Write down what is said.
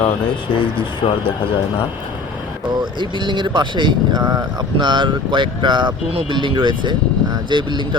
কারণে সেই দৃশ্য আর দেখা যায় না। তো এই বিল্ডিংয়ের পাশেই আপনার কয়েকটা পুরনো বিল্ডিং রয়েছে, যে বিল্ডিংটা।